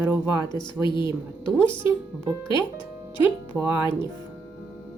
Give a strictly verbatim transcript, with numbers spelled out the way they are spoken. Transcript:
Подарувати своїй матусі букет тюльпанів.